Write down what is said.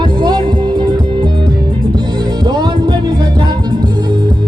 ปล้น โจรไม่มีสัจจะ